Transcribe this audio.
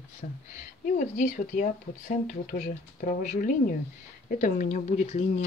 И вот здесь вот я по центру тоже провожу линию. Это у меня будет линия.